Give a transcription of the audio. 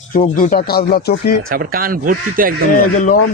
চোখ দুটা কাজলা চোখি। আচ্ছা, আবার কান ভর্তি তো একদম। এই যে লম।